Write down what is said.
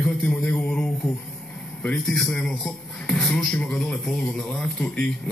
Prihvatimo njegovu ruku, pritisnemo, hop, srušimo ga dole polugom na laktu i.